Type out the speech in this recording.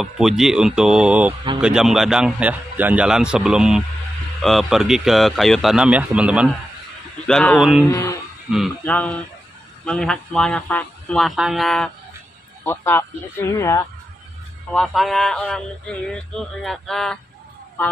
Puji untuk ke Jam Gadang ya, jalan-jalan sebelum pergi ke Kayu Tanam ya teman-teman. Dan yang melihat suasana kota ini ya, suasana orang ini itu ternyata.